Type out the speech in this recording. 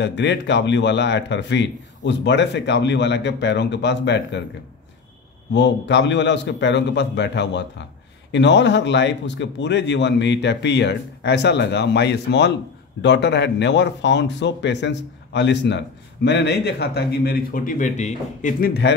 The great Kabuliwala at her feet, उस बड़े से काबुलीवाला के पैरों के पास बैठ करके, वो काबुलीवाला उसके पैरों के पास बैठा हुआ था। In all her life, उसके पूरे जीवन में, it appeared, ऐसा लगा, my small daughter had never found so patient a listener. मैंने नहीं देखा था कि मेरी छोटी बेटी इतनी धैर्य।